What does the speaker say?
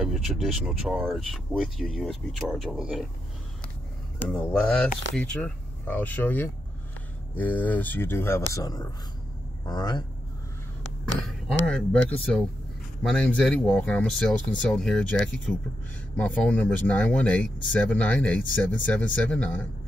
Your traditional charge with your USB charge over there. And the last feature I'll show you is you do have a sunroof. All right. All right, Rebecca. So my name's Eddie Walker. I'm a sales consultant here at Jackie Cooper. My phone number is 918-798-7779.